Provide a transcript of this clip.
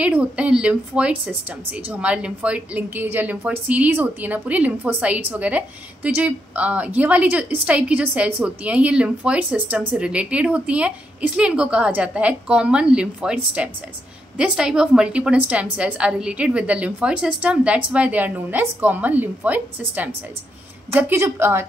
होते हैं lymphoid system से। जो हमारा लिम्फॉइड लिंकेज या लिम्फॉइड सीरीज होती है ना पूरी लिम्फोसाइट्स वगैरह, तो जो ये वाली जो इस टाइप की जो सेल्स होती हैं ये लिम्फॉइड सिस्टम से रिलेटेड होती हैं, इसलिए इनको कहा जाता है common lymphoid stem cells. This type of multipotent stem cells are related with the lymphoid system, that's why they are known as common lymphoid stem cells. जबकि जो